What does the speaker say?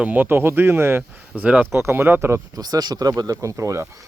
Мотогодини, зарядку акумулятора, тобто все, що треба для контроля.